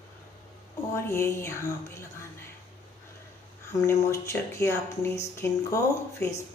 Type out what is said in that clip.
और ये यहाँ पे लगाना है। हमने मॉइस्चर किया अपनी स्किन को फेस।